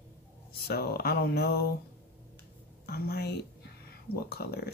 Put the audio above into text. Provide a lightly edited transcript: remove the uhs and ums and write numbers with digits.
So I don't know. I might, what color?